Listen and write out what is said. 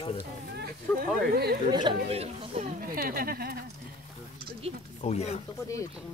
Oh yeah.